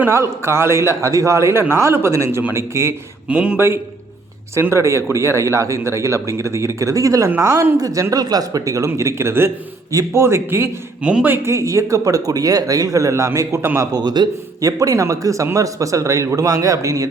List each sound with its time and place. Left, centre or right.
0.1 s a man's voice: right
3.2 s speech: centre
4.7 s a man's voice: right
7.3 s a man's voice: right
7.8 s a man's voice: right
11.0 s speech: centre
11.4 s a man's voice: right
13.9 s a man's voice: right
14.6 s a man's voice: right